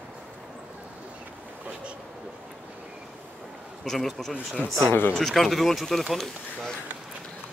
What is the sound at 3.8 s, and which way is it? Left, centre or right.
Speech, centre.